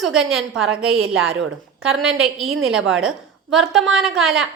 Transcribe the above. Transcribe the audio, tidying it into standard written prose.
സുഖം ഞാൻ പറകയില്ല ആരോടും. കർണന്റെ ഈ നിലപാട് വർത്തമാനകാല